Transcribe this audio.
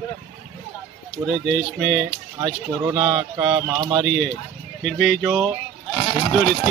पूरे देश में आज कोरोना का महामारी है, फिर भी जो हिंदू रीति।